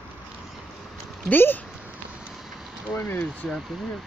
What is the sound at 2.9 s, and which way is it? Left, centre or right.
Speech, left.